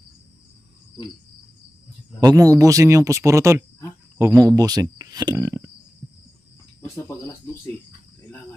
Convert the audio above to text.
Huwag mong ubusin yung posporo, tol. Ha? Huwag mong ubusin. Basta pag alas 12, kailangan.